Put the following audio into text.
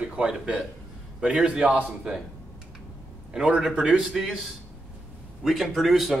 Quite a bit. But here's the awesome thing. In order to produce these, we can produce them.